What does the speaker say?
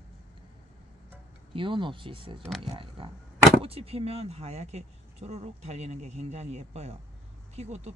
이오놉시스죠. 이 아이가 꽃이 피면 하얗게 쪼르륵 달리는 게 굉장히 예뻐요. 피고 또.